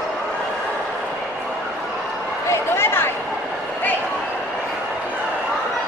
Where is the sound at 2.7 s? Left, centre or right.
Left.